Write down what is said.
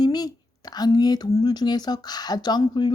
땅 위의 동물 중에서 가장 훌륭.